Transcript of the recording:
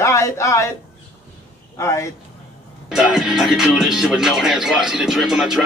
Alright, alright. Alright. I can do this shit with no hands. Watch, see the drip when I drop.